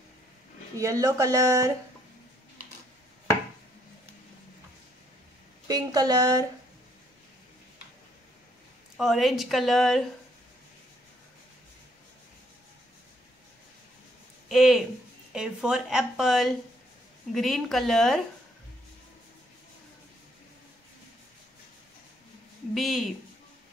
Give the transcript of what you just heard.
Yellow color, pink color, orange color. A for apple, green color. B.